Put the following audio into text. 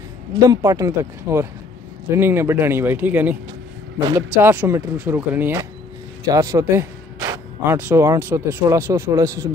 दम पाटन तक और रनिंग ने बढ़ानी भाई, ठीक है नहीं। मतलब 400 मीटर शुरू करनी है, 400 ते 800, 800 ते 1600, 1600।